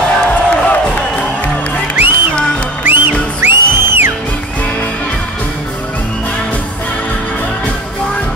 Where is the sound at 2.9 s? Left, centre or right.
Right.